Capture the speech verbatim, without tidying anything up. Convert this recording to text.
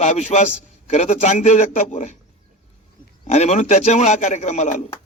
हा विश्वास खरं तर चांगदेव जगतापवर आहे आणि म्हणून त्याच्यामुळे हा कार्यक्रमाला आलो.